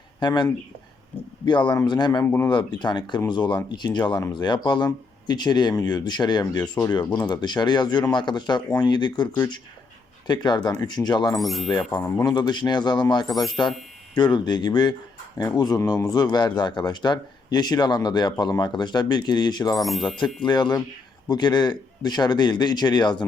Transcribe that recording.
Hemen bir alanımızın hemen bunu da bir tane kırmızı olan ikinci alanımıza yapalım. İçeriye mi diyor, dışarıya mı diyor soruyor. Bunu da dışarı yazıyorum arkadaşlar. 1743. Tekrardan üçüncü alanımızı da yapalım. Bunu da dışına yazalım arkadaşlar. Görüldüğü gibi uzunluğumuzu verdi arkadaşlar. Yeşil alanda da yapalım arkadaşlar. Bir kere yeşil alanımıza tıklayalım. Bu kere dışarı değil de içeri yazdım.